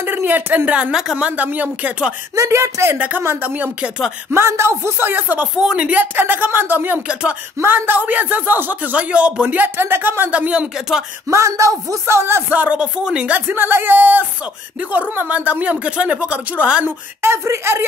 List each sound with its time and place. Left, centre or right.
0.0 s a woman's voice: right
2.3 s speech: right
3.0 s speech: right
4.3 s speech: right
5.6 s speech: centre
6.1 s speech: right
7.1 s speech: centre
7.6 s speech: right; by 11.1 s centre
11.2 s a sound: right
12.1 s speech: right
12.4 s speech: right
13.5 s speech: right
16.8 s speech: right